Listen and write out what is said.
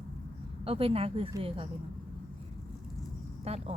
เอาไปหนักซื่อๆค่ะพี่น้อง ตัดออก